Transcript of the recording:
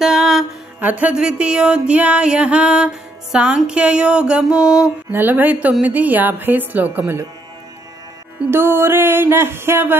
అథ ద్వితీయోధ్యాయః. సాంఖ్యయోగము 49, 50 శ్లోకములు. దూరేణ హ్యవ.